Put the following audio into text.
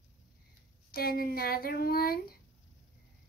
Then another one.